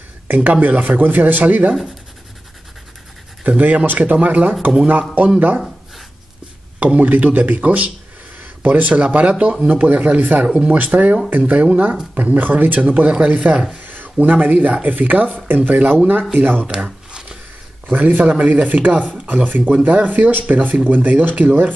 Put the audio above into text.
En cambio, la frecuencia de salida tendríamos que tomarla como una onda con multitud de picos. Por eso el aparato no puede realizar un muestreo entre una, mejor dicho, no puede realizar una medida eficaz entre la una y la otra. Realiza la medida eficaz a los 50 Hz, pero a 52 kHz.